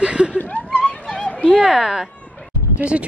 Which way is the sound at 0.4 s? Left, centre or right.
Left.